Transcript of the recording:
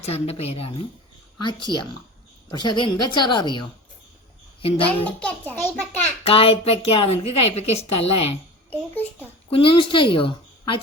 അച്ചാറിന്റെ പേരാണ് ആച്ചിയമ്മ. പക്ഷെ അത് എന്താ അച്ചാറാ അറിയോ? എന്താ? കായ്പക്ക. നിനക്ക് കായ്പക്ക ഇഷ്ടല്ലേ? കുഞ്ഞിന് ഇഷ്ടമായോ?